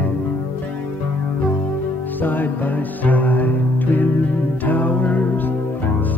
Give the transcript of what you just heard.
Side by side, twin towers.